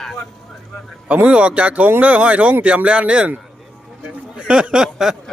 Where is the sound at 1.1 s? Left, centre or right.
Right.